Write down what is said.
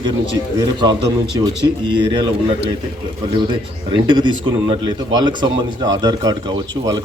దగ్గర నుంచి వేరే ప్రాంతం నుంచి వచ్చి ఈ ఏరియాలో ఉన్నట్లయితే, లేకపోతే రెంట్కి తీసుకొని ఉన్నట్లయితే వాళ్ళకి సంబంధించిన ఆధార్ కార్డు కావచ్చు, వాళ్ళకి.